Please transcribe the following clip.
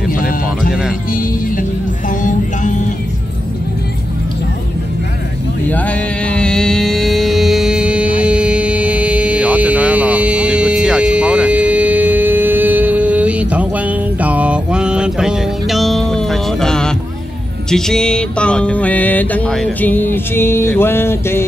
Qhov nej pom no thiab na. Ob tug no los nws kuj txhiaj tsis paub na. Tau ua nraum ua rau nyob na, tsis sib tau deev tsis sib yuav ces.